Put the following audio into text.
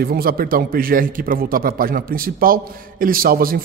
Vamos apertar um PGR aqui para voltar para a página principal. Ele salva as